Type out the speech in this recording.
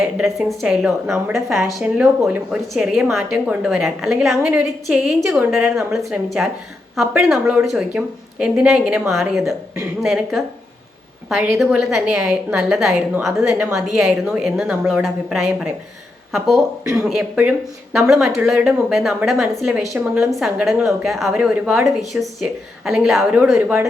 Dressing സ്റ്റൈലിലോ നമ്മുടെ ഫാഷനിലോ പോലും ഒരു ചെറിയ മാറ്റം കൊണ്ടുവരാൻ അല്ലെങ്കിൽ അങ്ങനെ ഒരു ചേഞ്ച് കൊണ്ടുവരാൻ നമ്മൾ ശ്രമിച്ചാൽ അപ്പോഴും നമ്മളോട് ചോദിക്കും, എന്തിനാ ഇങ്ങനെ മാറിയത്, നിനക്ക് പഴയതുപോലെ തന്നെ നല്ലതായിരുന്നു, അത് തന്നെ മതിയായിരുന്നു എന്ന് നമ്മളോട് അഭിപ്രായം പറയും. അപ്പോൾ എപ്പോഴും നമ്മൾ മറ്റുള്ളവരുടെ മുമ്പേ നമ്മുടെ മനസ്സിലെ വിഷമങ്ങളും സങ്കടങ്ങളും ഒക്കെ അവരെ ഒരുപാട് വിശ്വസിച്ച് അല്ലെങ്കിൽ അവരോട് ഒരുപാട്